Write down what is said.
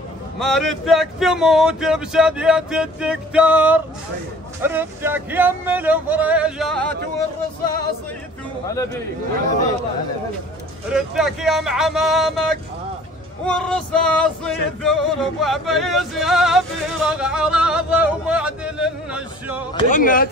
ما ردتك تموت بسدية الدكتور، ردتك يم الفريجات والرصاص يثور. هلا بيك. ردتك يم عمامك والرصاص يثور، أبو عبيس يا بيرغ عراضه ومعدل لنا الشوق.